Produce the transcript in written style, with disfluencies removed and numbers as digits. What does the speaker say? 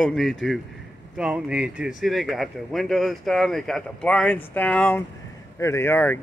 Don't need to. Don't need to. See, they got the windows down. They got the blinds down. There they are.